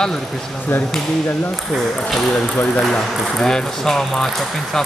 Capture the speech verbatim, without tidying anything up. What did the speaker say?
L'ho ripreso Se la riprendevi dall'alto, alzavi la visuale dall'alto. Eh, lo so, ma ci ho pensato.